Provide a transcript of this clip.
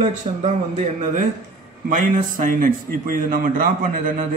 Reflection தான் வந்து என்னது? Minus sine x. இப்போ இது நம்ம ட்ரா பண்ணது என்னது?